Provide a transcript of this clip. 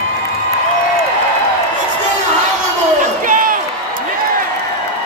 Let's go to Hollywood! Let's go! Yeah!